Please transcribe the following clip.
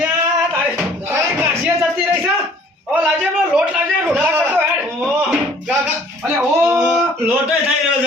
તારી કાશીએ જતી રહી છે. હવે લાવજે પેલો લોટ લાવજે, રોટલા કરતો હેડ. ઓહ, કાકા. અલે ઓ. લોટે થઈ રહ્યો.